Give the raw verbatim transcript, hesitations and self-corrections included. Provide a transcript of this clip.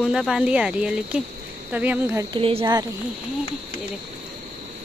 बूंदा बांदी आ रही है लेकिन तभी हम घर के लिए जा रहे हैं। ये देखो।